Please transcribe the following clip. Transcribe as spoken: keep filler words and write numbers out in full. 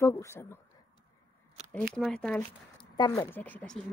Fokussannut. Ja sitten vaihdetaan tämmönen seksikäs ihminen.